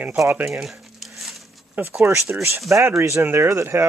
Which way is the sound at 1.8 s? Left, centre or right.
Right.